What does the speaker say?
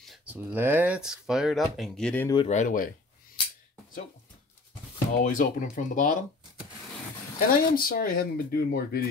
So let's fire it up and get into it right away. So, always open them from the bottom. And I am sorry I haven't been doing more videos.